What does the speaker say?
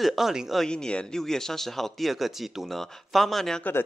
2021年6月30号第二个季度呢，Pharmaniaga 的。